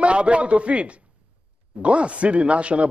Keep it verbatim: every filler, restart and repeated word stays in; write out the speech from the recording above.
I'll be able to feed. Go and see the national.